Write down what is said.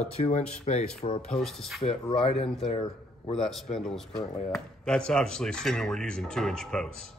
A 2-inch space for our post to fit right in there where that spindle is currently at. That's obviously assuming we're using 2-inch posts.